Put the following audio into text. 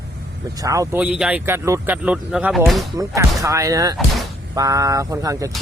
เมื่อเช้าตัวใหญ่ๆกัดหลุดกัดหลุดนะครับผมมันกัดคายนะฮะ ปลาค่อนข้างจะ